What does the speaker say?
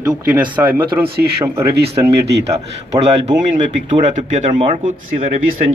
Produktin e saj më të rëndësishëm, revistën Mirdita, por dhe albumin me piktura të Pjetër Markut, si dhe revistën.